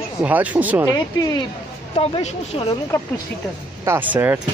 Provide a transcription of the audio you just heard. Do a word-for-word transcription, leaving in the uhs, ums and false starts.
O rádio O funciona. tape talvez funcione, eu nunca pus fita não. Tá certo.